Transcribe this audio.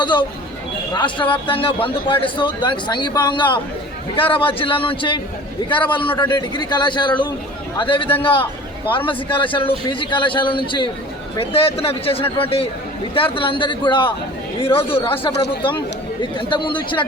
రోజు రాష్ట్ర వ్యాప్తంగా బంద్ పాటిస్తూ దానికి సంఘీభావంగా వికారాబాద్ జిల్లా నుంచి వికారాబాద్ ఉన్నటువంటి డిగ్రీ కళాశాలలు, అదేవిధంగా ఫార్మసీ కళాశాలలు, పీజీ కళాశాలల నుంచి పెద్ద ఎత్తున విచ్చేసినటువంటి విద్యార్థులందరికీ కూడా ఈరోజు రాష్ట్ర ప్రభుత్వం ఇంతకుముందు ఇచ్చిన.